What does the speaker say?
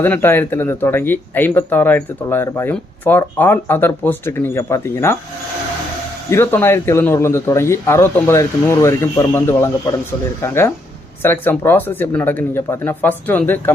18,000த்துலேருந்து தொடங்கி 56,900 ரூபாயும், for all other போஸ்ட்டுக்கு நீங்கள் பார்த்தீங்கன்னா 21,700லேருந்து தொடங்கி 69,100 வரைக்கும் பெர் மந்த் வழங்கப்படும் சொல்லியிருக்காங்க. செலெக்ஷன் ப்ராசஸ் எப்படி நடக்குன்னு நீங்கள் பார்த்தீங்கன்னா, ஃபஸ்ட்டு வந்து.